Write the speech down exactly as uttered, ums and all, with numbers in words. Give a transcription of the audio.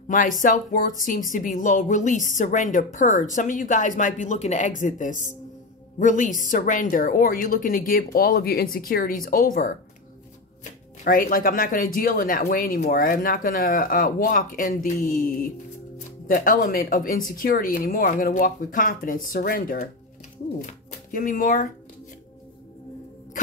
My self-worth seems to be low. Release, surrender, purge. Some of you guys might be looking to exit this. Release, surrender, or you're looking to give all of your insecurities over. Right? Like, I'm not gonna deal in that way anymore. I'm not gonna uh, walk in the, the element of insecurity anymore. I'm gonna walk with confidence, surrender. Ooh, give me more.